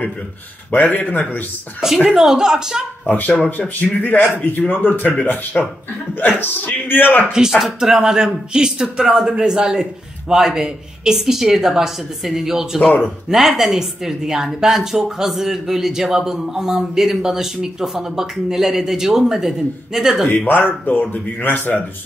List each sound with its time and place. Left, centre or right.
0.8 s speech: left
2.0 s a woman's voice: centre
3.1 s speech: left
7.3 s a woman's voice: centre
12.8 s speech: left
13.3 s a woman's voice: centre
20.4 s speech: left